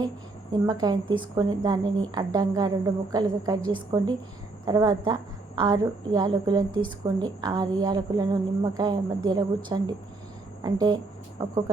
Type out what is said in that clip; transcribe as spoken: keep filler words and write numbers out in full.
నిమ్మకాయని తీసుకొని దానిని అడ్డంగా రెండు ముక్కలుగా కట్ చేసుకోండి. తర్వాత ఆరు యాలకులను తీసుకోండి. ఆరు యాలకులను నిమ్మకాయ మధ్యలో గుచ్చండి. అంటే ఒక్కొక్క.